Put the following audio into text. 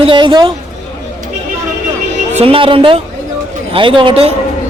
950251.